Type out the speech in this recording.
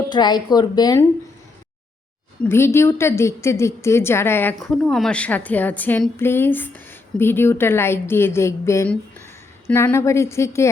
Try করবেন। ভিডিওটা দেখতে দেখতে যারা এখনও আমার সাথে আছেন, প্লিজ ভিডিওটা লাইক দিয়ে দেখবেন। নানাবাড়ি থেকে।